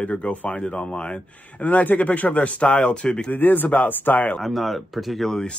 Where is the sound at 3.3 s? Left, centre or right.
Left.